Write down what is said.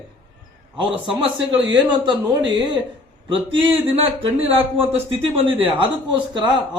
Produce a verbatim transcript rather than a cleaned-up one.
ಅವರ ಸಮಸ್ಯೆಗಳು ಏನು ಅಂತ ನೋಡಿ ಪ್ರತಿದಿನ ಕಣ್ಣೀರು ಹಾಕುವಂತ ಸ್ಥಿತಿ ಬಂದಿದೆ. ಅದಕ್ಕೋಸ್ಕರ.